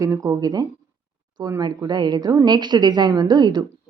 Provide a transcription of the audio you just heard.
ದಿನಕ್ಕೆ ಹೋಗಿದೆ. ಫೋನ್ ಮಾಡಿ ಕೂಡ ಹೇಳಿದರು. ನೆಕ್ಸ್ಟ್ ಡಿಸೈನ್ ಬಂದು ಇದು.